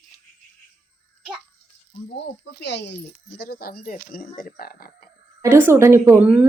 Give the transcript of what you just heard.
ഉപ്പിയായില്ലേ? എന്തൊരു സൗണ്ട് കേൾക്കുന്നു, എന്തൊരു പാടാട്ടെ. സുഡൻ ഇപ്പോൾ.